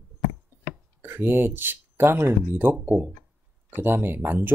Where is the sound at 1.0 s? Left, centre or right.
Right.